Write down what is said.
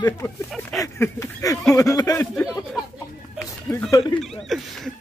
Recording.